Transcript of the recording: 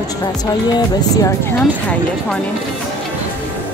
اجرت های بسیار کم تهیه کنیم.